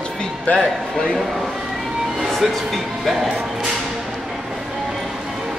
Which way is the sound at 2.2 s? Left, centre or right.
Centre.